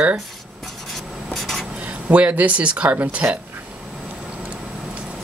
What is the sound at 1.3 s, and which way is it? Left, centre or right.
Writing, centre.